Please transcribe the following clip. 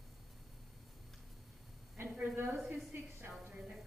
And for those who seek shelter, that